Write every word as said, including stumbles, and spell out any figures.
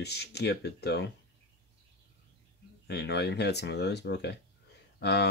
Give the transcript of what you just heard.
Skip it though. I didn't know I even had some of those, but okay. Um,